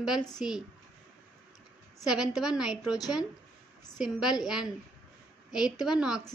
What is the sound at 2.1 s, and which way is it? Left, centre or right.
Speech, centre.